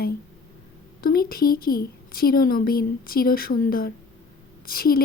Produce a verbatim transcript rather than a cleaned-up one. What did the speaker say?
তুমি ঠিকই চিরনবীন, চিরসুন্দর ছিলে।